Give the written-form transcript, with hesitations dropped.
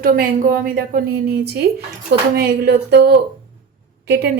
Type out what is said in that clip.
Mango আমি দেখো নিয়ে নিয়েছি। প্রথমে এগুলো তো কেটে।